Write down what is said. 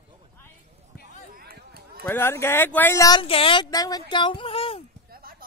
Quay lên Kiệt, quay lên Kiệt, đang phản công.